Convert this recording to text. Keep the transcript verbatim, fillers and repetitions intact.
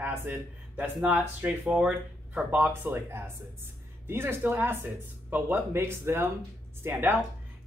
Acid that's not straightforward carboxylic acids. These are still acids, but what makes them stand out?